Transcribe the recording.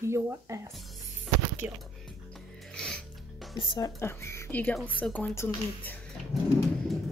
Your ass skill. So you're also going to need.